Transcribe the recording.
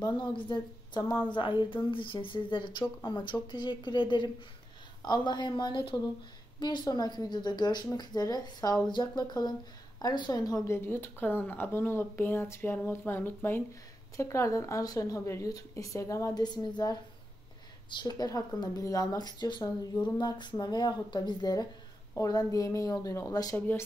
Bana o güzel zamanınızı ayırdığınız için sizlere çok ama çok teşekkür ederim. Allah'a emanet olun. Bir sonraki videoda görüşmek üzere. Sağlıcakla kalın. Arısoy'un Hobileri YouTube kanalına abone olup beğeni atıp yorum atmayı unutmayın. Tekrardan Arısoy'un Hobileri YouTube Instagram adresimiz var. Çiçekler hakkında bilgi almak istiyorsanız yorumlar kısmına veyahut da bizlere oradan DM yoluyla ulaşabilirsiniz.